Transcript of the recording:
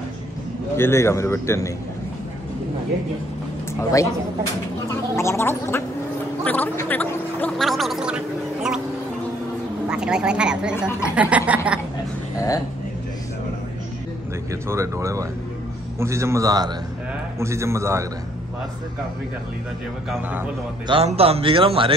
ये लेगा मेरे बेटे नहीं। और भाई? बढ़िया, बढ़िया भाई। हैं? देखिए छोरे डोले भाई, कौन सी जिम मजा आ रहा है? हैं? कौन सी जिम मजा आ रहा है? बस काम ही कर ली था, जिम काम नहीं भूलवाते। काम तो हम भी करा, हमारे।